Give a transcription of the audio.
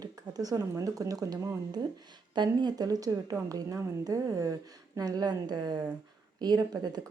இருக்காது. ஸோ நம்ம வந்து கொஞ்சம் கொஞ்சமாக வந்து தண்ணியை தெளித்து விட்டோம் அப்படின்னா வந்து நல்லா அந்த ஈரப்பதத்துக்கு.